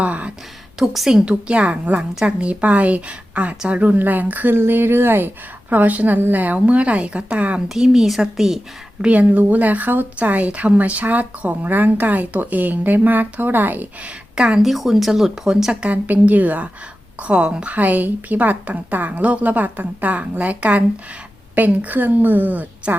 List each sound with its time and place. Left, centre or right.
0.0 s a woman's voice: right
0.8 s speech: centre
1.2 s a woman's voice: centre
4.5 s speech: right
5.7 s a woman's voice: right
7.7 s a woman's voice: centre
9.0 s a woman's voice: right
14.3 s a woman's voice: centre
14.6 s speech: centre
15.7 s a woman's voice: right